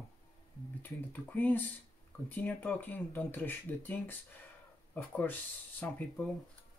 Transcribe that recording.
Between the two queens, continue talking, don't rush the things. Of course, some people